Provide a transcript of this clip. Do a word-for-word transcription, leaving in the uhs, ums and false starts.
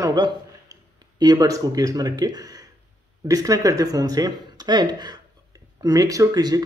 होगा, ईयरबड्स को केस में रख के डिस्कनेक्ट करते फ़ोन से and make sure कीजिए।